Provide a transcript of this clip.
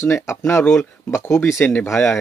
ने अपना रोल बखूबी से निभाया है।